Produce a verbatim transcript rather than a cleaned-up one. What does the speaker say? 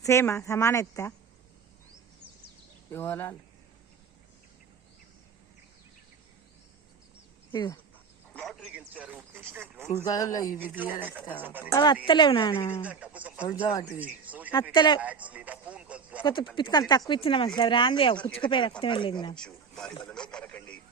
సేమా సమాన ఎత్తా? ఇవ్వాలి. ఇగో. కుడకాలలో ఇవి తీయాలి. అవి అత్తలేవు నాన్న. సౌజా వాటివి. అత్తలేవు. కొత్త పితకాలు తక్కువ ఇచ్చిన మంచిది. అవి రాంది, అవి కుచ్చుకుపోయి రక్తం వెళ్ళింది నాకు.